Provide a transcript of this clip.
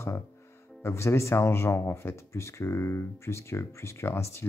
Vous savez, c'est un genre en fait, plus qu'un style.